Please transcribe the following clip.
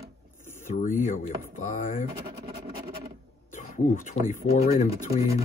3, oh, we have 5. Ooh, 24 right in between.